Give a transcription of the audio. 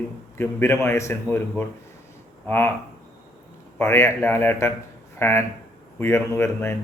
ഗംഭീരമായ സിനിമ വരുമ്പോൾ ആ പഴയ ലാലേട്ടൻ ഫാൻ ഉയർന്നു വരുന്നതിന്റെ.